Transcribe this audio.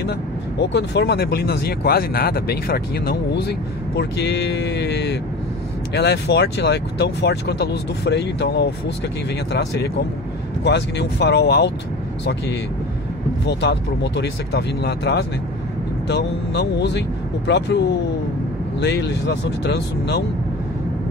Ou quando for uma neblinazinha quase nada, bem fraquinha, não usem, porque ela é forte, ela é tão forte quanto a luz do freio, então ela ofusca quem vem atrás, seria como quase que nem um farol alto, só que voltado para o motorista que está vindo lá atrás, né? Então não usem. O próprio lei, legislação de trânsito não